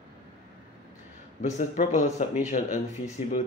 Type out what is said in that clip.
Business proposal submission and feasibility.